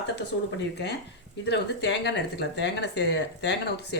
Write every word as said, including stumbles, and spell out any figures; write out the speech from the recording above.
பாத்திரத்தை சூடு பண்ணியிருக்கேன். இதில் வந்து தேங்காய் எண்ணெய் எடுத்துக்கலாம். தேங்காய் எண்ணெய் சே தேங்காய் எண்ணெய் ஊற்றி.